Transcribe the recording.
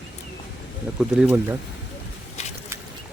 याला कुदळी बोलतात.